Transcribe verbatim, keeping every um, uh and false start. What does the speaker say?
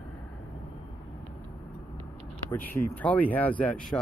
Which he probably has that shut.